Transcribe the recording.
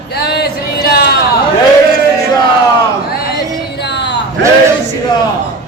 Jai Sriram. Jai Sriram. Jai Sriram. Jai Sriram.